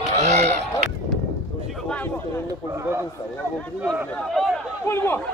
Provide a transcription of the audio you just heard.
Полевой.